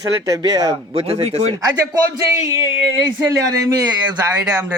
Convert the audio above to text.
ছেলেটা বিয়ে বইতে চাইতেছে। আচ্ছা কোন যে এই ছেলে আর এই মেয়ে যা এটা আমরা।